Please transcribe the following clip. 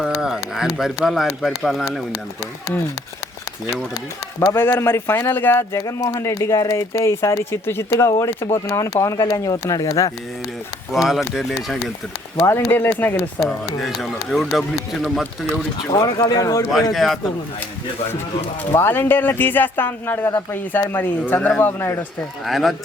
ఆయన పరిపాలన ఆయన పరిపాలననే ఉంది అనుకో, ఏముంటది? బాబాయ్ గారు, మరి ఫైనల్ గా జగన్మోహన్ రెడ్డి గారు అయితే ఈసారి చిత్తు చిత్తుగా ఓడించబోతున్నామని పవన్ కళ్యాణ్ చెబుతున్నాడు కదా. ఏం లేదు. వాలంటీర్లు వేసినా గెలుతాడు. వాలంటీర్లు వేసినా గెలుస్తారు. దేశంలో ఎవడు డబ్బులు ఇచ్చిండో, మత్తుగా ఎవడు ఇచ్చిండో వాడికే వేస్తాడు. వాలంటీర్లు తీసేస్తా అంటున్నాడు కదా ఈసారి మరి చంద్రబాబు నాయుడు వస్తే. ఆయన.